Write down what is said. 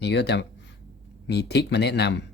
นี่ก็จะ มี trick มาแนะนำ